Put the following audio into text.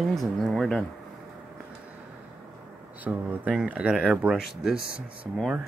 And then we're done. So the thing, I gotta airbrush this some more.